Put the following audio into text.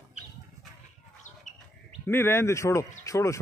नहीं रहने दे, छोड़ो छोड़ो।